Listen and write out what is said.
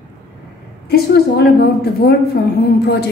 This was all about the Work from Home project.